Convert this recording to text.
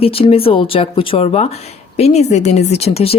Vazgeçilmezi olacak bu çorba. Beni izlediğiniz için teşekkür.